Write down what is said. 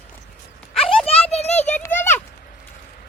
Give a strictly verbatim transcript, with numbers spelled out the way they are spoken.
अरे.